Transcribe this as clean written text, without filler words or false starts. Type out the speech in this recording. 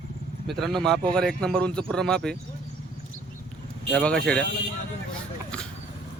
मित्रांनो, माप वगैरे एक नंबर, उंच पूर्ण माप आहे. या बघा शेड्या.